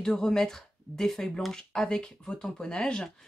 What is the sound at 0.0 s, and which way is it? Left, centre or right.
Speech, centre.